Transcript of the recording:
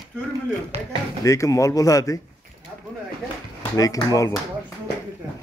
4 million aka. Lekin mol bo'ladi. Ha, buni aka. Lekin mol bor. Zo'r ketadi.